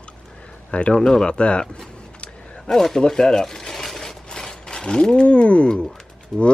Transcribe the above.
I don't know about that. I'll have to look that up. Ooh.